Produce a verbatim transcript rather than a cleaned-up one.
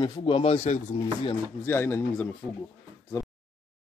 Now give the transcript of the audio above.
Mifugo ambayo siwezi kuzungumzia, nimezungumzia aina nyingi za mifugo.